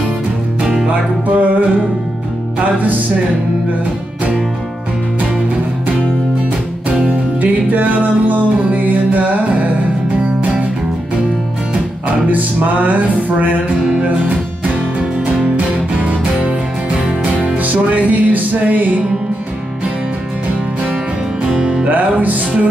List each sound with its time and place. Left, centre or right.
0.8 s music: right
7.4 s music: right
12.1 s music: right
16.3 s music: right
17.6 s music: right
21.5 s music: centre
21.8 s music: right